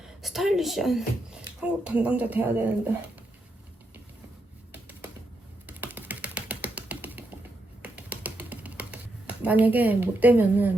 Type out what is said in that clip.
스타일리시한 한국 담당자 돼야 되는데. 만약에 못 되면은.